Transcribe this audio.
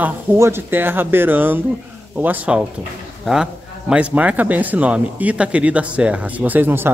Rua de terra beirando o asfalto, tá? Mas marca bem esse nome, Itaqueri da Serra. Se vocês não sabem